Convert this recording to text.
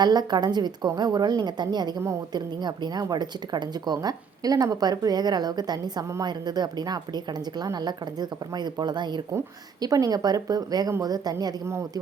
நல்லா கடைஞ்சி விற்றுக்கோங்க. ஒருவேளை நீங்கள் தண்ணி அதிகமாக ஊற்றிருந்தீங்க அப்படின்னா வடிச்சிட்டு கடைஞ்சிக்கோங்க. இல்லை நம்ம பருப்பு வேகிற அளவுக்கு தண்ணி சமமாக இருந்தது அப்படின்னா அப்படியே கடைஞ்சிக்கலாம். நல்லா கடைஞ்சதுக்கப்புறமா இது போல் தான் இருக்கும். இப்போ நீங்கள் பருப்பு வேகும் போது தண்ணி அதிகமாக ஊற்றி